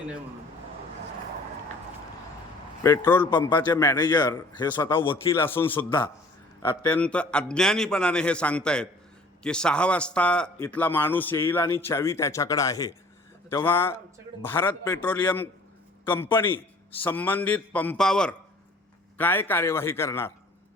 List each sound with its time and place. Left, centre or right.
2.8 s a man's voice: centre